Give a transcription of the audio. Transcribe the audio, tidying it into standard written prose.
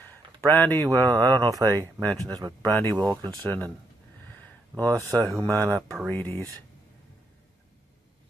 Brandy, well, I don't know if I mentioned this, but Brandy Wilkinson and Melissa Humana Paredes.